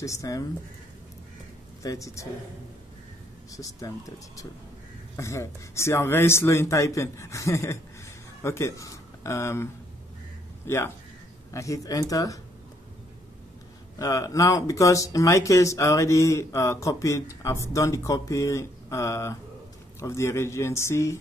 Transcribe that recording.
System 32. System 32. See, I'm very slow in typing. Okay. Yeah, I hit enter. Now, because in my case, I already copied, I've done the copy of the region C.